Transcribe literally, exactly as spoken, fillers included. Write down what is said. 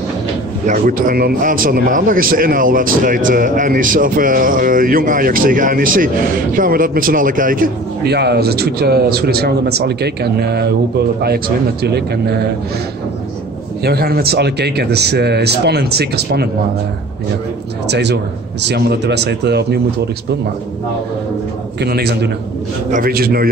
Ja goed, en dan aanstaande maandag is de inhaalwedstrijd uh, N E C, of, uh, Jong Ajax tegen N E C. Gaan we dat met z'n allen kijken? Ja, als het goed, uh, als het goed is gaan we dat met z'n allen kijken. En uh, we hopen dat Ajax wint natuurlijk. En uh, ja, we gaan met z'n allen kijken. Het is uh, spannend, zeker spannend, maar uh, ja, het zij zo. Het is jammer dat de wedstrijd uh, opnieuw moet worden gespeeld, maar we kunnen er niks aan doen. Hè. Ja, vind je het nou